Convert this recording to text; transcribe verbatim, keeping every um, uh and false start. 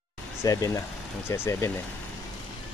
seven na. Magse seven eh.